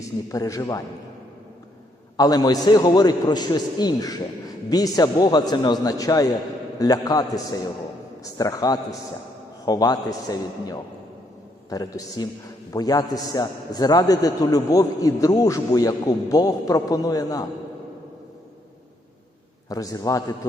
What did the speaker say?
Різні переживання. Але Мойсей говорить про щось інше. Бійся Бога — це не означає лякатися Його, страхатися, ховатися від Нього. Передусім, боятися зрадити ту любов і дружбу, яку Бог пропонує нам. Розірвати ту